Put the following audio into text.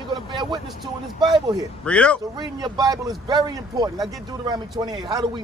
You're going to bear witness to in this Bible here. Bring it out. So reading your Bible is very important. I get Deuteronomy 28. How do we